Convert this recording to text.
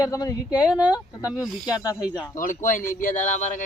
તમને વી કહ્યું ને તો તમે વિચારતા થઈ જાઓ. થોડી કોઈ નહીં, બે દાડા અમારે.